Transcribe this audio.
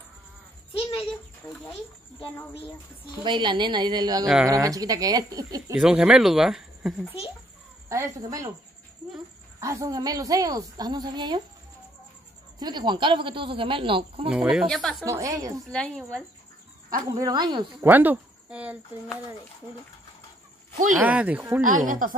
Sí, me dijo, pues de ahí ya no vi. Sí, Va a ir la nena, dice luego, era más chiquita que él. Y son gemelos, ¿va? Sí. Ah, ¿es tu gemelo? Ah, son gemelos ellos. Ah, no sabía yo. Sí, ve que Juan Carlos fue que tuvo su gemelo. No, ¿cómo se No, ellos. Ya pasó No, ellos. Cumpleaños igual. Ah, cumplieron años. ¿Cuándo? El 1 de julio. Julio. Ah, de julio. Ah, el mes pasado.